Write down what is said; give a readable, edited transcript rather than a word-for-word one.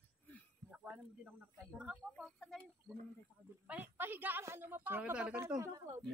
Nakuha naman din ako nakatayo. Pahiga ang ano mo pa. Halika dito.